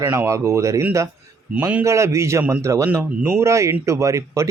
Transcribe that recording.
ಕಾರಣವಾಗುವುದರಿಂದ ಮಂಗಳ ಬೀಜ ಮಂತ್ರವನ್ನು 108 ಬಾರಿ.